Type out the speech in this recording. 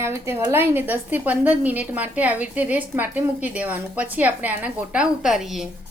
આવી રીતે હલાવીને 10થી 15 મિનિટ માટે આવી રીતે રેસ્ટ માટે મૂકી દેવાનું. પછી આપણે આના ગોટા ઉતારીએ.